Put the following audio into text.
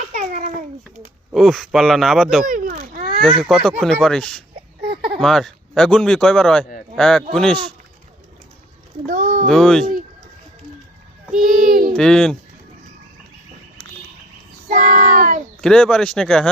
উফ, পারলা না, আবার দাও দেখি কতক্ষণে পারিস। মার, এক গুনবি কয়বার হয়? এক গুনিস, দুই, তিন, কিরে পারিস না কে? হ্যাঁ।